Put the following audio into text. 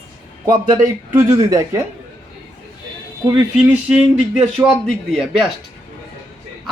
কবজাটা একটু যদি দেখেন, খুবই ফিনিশিং দিক দিয়ে সব দিক দিয়ে বেস্ট।